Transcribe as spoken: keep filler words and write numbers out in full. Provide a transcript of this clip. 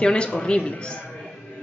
Horribles.